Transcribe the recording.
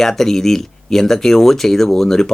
രീതിയിൽ എന്തൊക്കെയോ ചെയ്തു പോകുന്നൊരു.